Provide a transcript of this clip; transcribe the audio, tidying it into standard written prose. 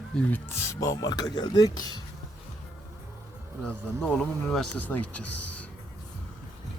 Evet, Baumarkt'a geldik. Birazdan da oğlumun üniversitesine gideceğiz.